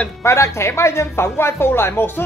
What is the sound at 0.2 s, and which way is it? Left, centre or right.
Speech, left.